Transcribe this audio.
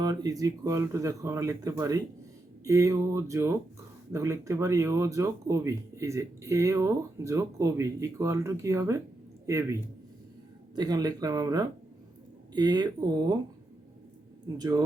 Is equal to, দেখো আমরা লিখতে পারি এ ও যোগ, দেখো লিখতে পারি এ ও যোগ ওবি, এই যে এ ও যোগ Obi equal to কী হবে? এবি। তো এখানে লিখলাম আমরা এ ও যোগ।